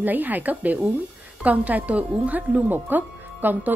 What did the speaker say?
Lấy hai cốc để uống, con trai tôi uống hết luôn một cốc, còn tôi.